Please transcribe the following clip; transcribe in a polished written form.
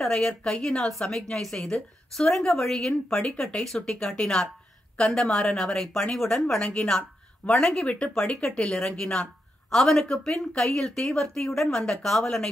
பழுவேட்டரையர் கையினால் சமிக்ஞை செய்து சுரங்க வழியின் படிக்கட்டை சுட்டிக்காட்டினார். கந்தமாறன் அவரை பணிவுடன் வணங்கினான். வணங்கிவிட்டு படிக்கட்டில் இறங்கினான். அவனுக்கு பின் கையில் தீவர்த்தியுடன் வந்த காவலனை